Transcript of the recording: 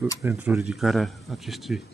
Pentru ridicarea acestei.